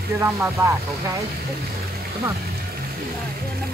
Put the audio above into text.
Get on my back, okay? Come on.